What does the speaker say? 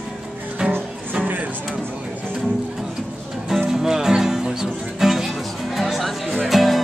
It's okay, it's not noise. I'm a voiceover. Shuffle this. What size do you wear?